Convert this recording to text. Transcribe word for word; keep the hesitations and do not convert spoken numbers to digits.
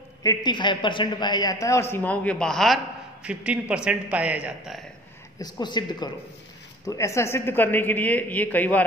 पचासी परसेंट पाया जाता है और सीमाओं के बाहर पंद्रह परसेंट पाया जाता है। इसको सिद्ध करो। तो ऐसा सिद्ध करने के लिए ये कई बार।